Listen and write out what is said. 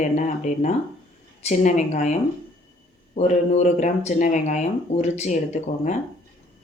என்ன அப்படின்னா சின்ன வெங்காயம் ஒரு 100 கிராம் சின்ன வெங்காயம் உரித்து எடுத்துக்கோங்க.